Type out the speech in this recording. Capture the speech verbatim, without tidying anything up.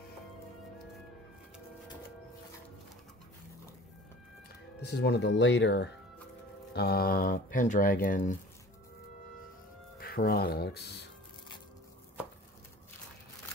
This is one of the later uh, Pendragon products.